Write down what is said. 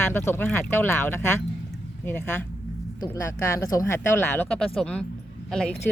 ผสมกับหาดเจ้าหลาวนะคะ นี่นะคะ ตุลาการผสมหาดเจ้าหลาวแล้วก็ผสมอะไรอีกชื่อ